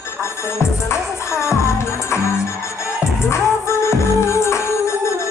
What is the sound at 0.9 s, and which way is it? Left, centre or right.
Music, left.